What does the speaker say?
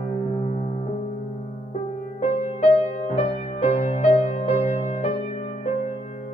(no speech)